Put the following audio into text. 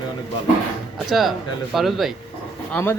অনেক ভালো। আচ্ছা পারুল ভাই, আমাদের।